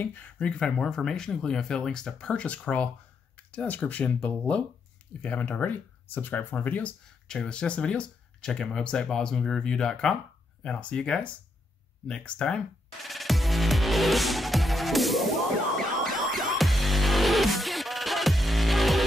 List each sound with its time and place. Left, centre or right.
0.0 s speech: left
0.6 s speech: centre; by 6.9 s left
7.2 s speech: centre
13.0 s music: centre